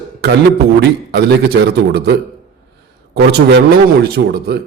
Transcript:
കല്ലുപ്പ് കൂടി അതിലേക്ക് ചേർത്ത് കൊടുത്ത് കുറച്ച് വെള്ളവും ഒഴിച്ചു കൊടുത്ത്.